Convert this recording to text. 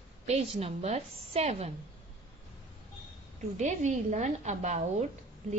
Page number 7. Today we learn about